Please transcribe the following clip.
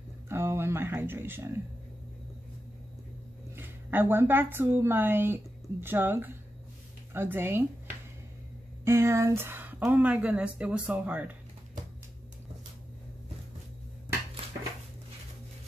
Oh, and my hydration. I went back to my jug a day, and oh my goodness, it was so hard.